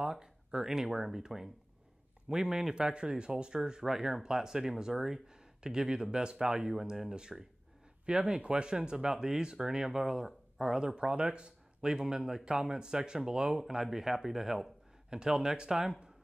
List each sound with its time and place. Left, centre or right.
0.0 s speech: centre
11.0 s speech: right; by 14.7 s centre
15.0 s speech: centre